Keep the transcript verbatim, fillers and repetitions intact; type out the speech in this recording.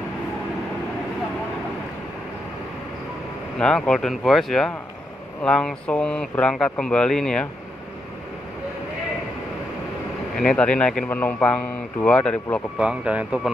Nah, Golden Boys ya, langsung berangkat kembali ini ya. Ini tadi naikin penumpang dua dari Pulo Gebang dan itu penumpang.